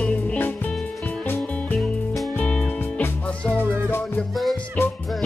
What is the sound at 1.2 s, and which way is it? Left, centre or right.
Music, left.